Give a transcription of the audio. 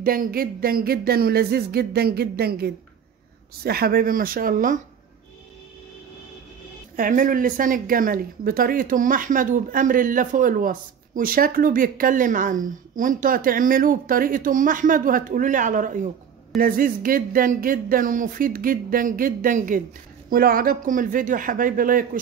جدا جدا جدا ولذيذ جدا جدا جدا. بص يا حبايبي ما شاء الله. اعملوا اللسان الجملي بطريقة ام أحمد وبأمر الله فوق الوصف، وشكله بيتكلم عنه، وانتوا هتعملوه بطريقة ام أحمد وهتقولوا لي على رأيكم. لذيذ جدا جدا ومفيد جدا جدا جدا. ولو عجبكم الفيديو حبايبي لايك.